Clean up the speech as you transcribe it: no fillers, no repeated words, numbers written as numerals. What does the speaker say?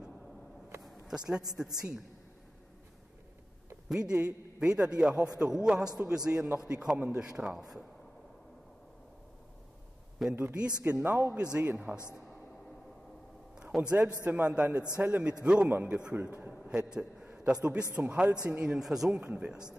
Das letzte Ziel. Weder die erhoffte Ruhe hast du gesehen, noch die kommende Strafe. Wenn du dies genau gesehen hast, und selbst wenn man deine Zelle mit Würmern gefüllt hätte, dass du bis zum Hals in ihnen versunken wärst.